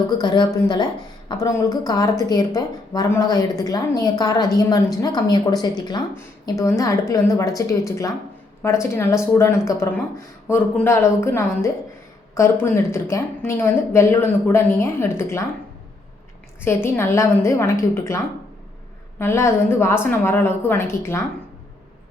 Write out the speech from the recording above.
அளவுக்கு கருவேப்பிந்தழை, அப்புறம் உங்களுக்கு காரத்துக்கு ஏற்ப வரமிளகாய் எடுத்துக்கலாம். நீங்கள் காரம் அதிகமாக இருந்துச்சுன்னா கம்மியாக கூட சேர்த்திக்கலாம். இப்போ வந்து அடுப்பில் வந்து வடைச்சட்டி வச்சுக்கலாம். வடைச்சட்டி நல்லா சூடானதுக்கப்புறமா ஒரு குண்டா அளவுக்கு நான் வந்து கருப்புளுந்து எடுத்திருக்கேன். நீங்கள் வந்து வெள்ளை உளுந்து கூட நீங்கள் எடுத்துக்கலாம். சேர்த்தி நல்லா வந்து வணக்கி விட்டுக்கலாம். நல்லா அது வந்து வாசனை வர அளவுக்கு வணக்கிக்கலாம்.